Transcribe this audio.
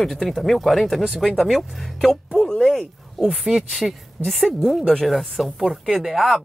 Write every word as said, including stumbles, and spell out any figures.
De trinta mil, quarenta mil, cinquenta mil, que eu pulei o Fit de segunda geração. Porque diabo?